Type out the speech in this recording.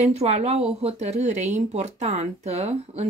Pentru a lua o hotărâre importantă în